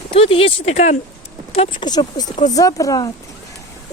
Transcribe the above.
Тут є ще така кнопочка, щоб ось тако забрати.